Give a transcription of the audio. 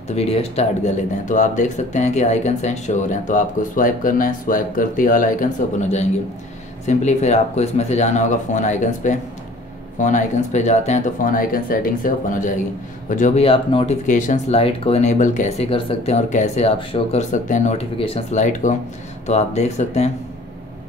तो video start कर लेते हैं। तो आप देख सकते हैं कि आइकन्स हैं शो हो रहे हैं, तो आपको स्वाइप करना है, स्वाइप करते ही all icons open हो जाएंगे। सिंपली फिर आपको इसमें से जाना होगा फ़ोन आइकन्स पे। फ़ोन आइकन्स पे जाते हैं तो phone icon setting से ओपन हो जाएगी। और जो भी आप नोटिफिकेशंस लाइट को इनेबल कैसे कर सकते हैं और कैसे आप शो कर सकते हैं नोटिफिकेशंस लाइट को, तो आप देख सकते हैं।